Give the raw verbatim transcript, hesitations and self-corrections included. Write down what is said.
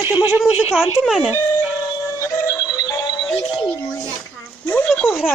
Ти може музикант у мене? Який музикант? Музику грає.